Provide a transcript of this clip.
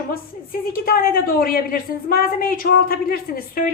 Siz iki tane de doğrayabilirsiniz. Malzemeyi çoğaltabilirsiniz.